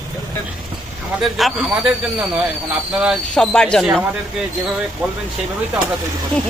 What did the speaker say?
আমাদের জন্য নয়, এখন আপনারা সবার জন্য। আমাদেরকে যেভাবে বলবেন সেইভাবেই তো আমরা তৈরি করব।